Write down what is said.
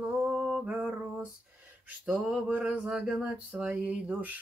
Много роз, чтобы разогнать в своей душе.